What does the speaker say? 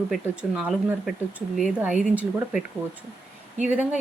పెట్టొచ్చు, 4.5 పెట్టొచ్చు, లేదు 5 ఇంచులు కూడా పెట్టుకోవచ్చు. ఈ విధంగా.